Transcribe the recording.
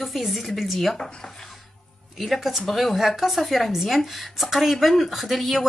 فيه الزيت البلدية الا كتبغيو هكا صافي راه مزيان. تقريبا خدا ليا.